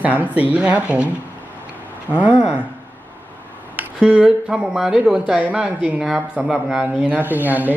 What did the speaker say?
3 สีนะครับผม คือทำออกมาได้โดนใจมากจริงนะครับสำหรับงานนี้นะเป็นงาน